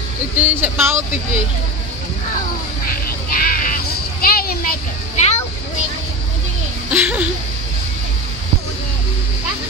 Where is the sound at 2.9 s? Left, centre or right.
Left.